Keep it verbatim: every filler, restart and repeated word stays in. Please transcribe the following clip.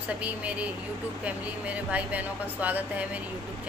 सभी मेरे YouTube family, मेरे भाई बहनों का स्वागत है मेरे यूट्यूब।